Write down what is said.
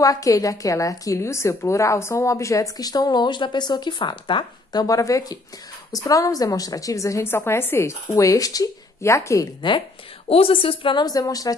Aquele, aquela, aquilo e o seu plural são objetos que estão longe da pessoa que fala, tá? Então, bora ver aqui. Os pronomes demonstrativos, a gente só conhece este, o este e aquele, né? Usa-se os pronomes demonstrativos.